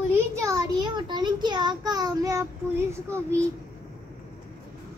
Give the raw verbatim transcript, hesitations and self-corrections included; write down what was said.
Police जा रही है, पता नहीं क्या काम है अब पुलिस को भी।